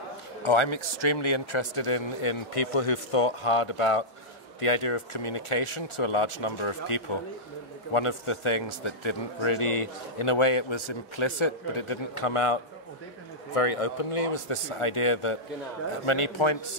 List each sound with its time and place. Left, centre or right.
0.4 s a man's voice: left
13.6 s a man's voice: left